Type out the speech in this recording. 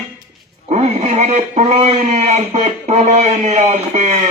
কুচবিহারে প্রলয় নিয়ে আসবে, প্রলয় নিয়ে আসবে।